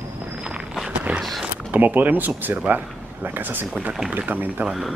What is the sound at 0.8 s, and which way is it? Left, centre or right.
Walk, right.